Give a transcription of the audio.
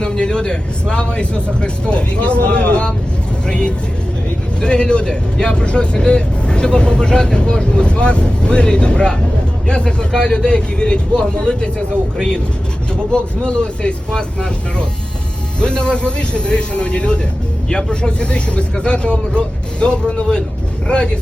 Шановні люди, слава Ісусу Христу! Слава вам, українці! Дорогі люди, я прийшов сюди, щоб побажати кожному з вас миру і добра. Я закликаю людей, які вірять в Бога, молитися за Україну, щоб Бог змилувався і спас наш народ. Ну і найважливіше, дорогі шановні люди, я прийшов сюди, щоб сказати вам добру новину, радісну.